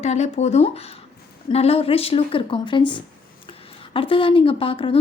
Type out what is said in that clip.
போதும், நல்லா ஒரு ரிச் லுக் இருக்கும் ஃப்ரெண்ட்ஸ். அடுத்ததாக நீங்கள் பார்க்குறதும்.